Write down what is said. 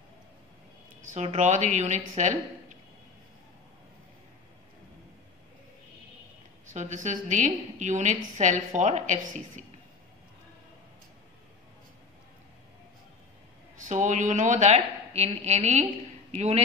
So draw the unit cell. So this is the unit cell for FCC. So you know that in any unit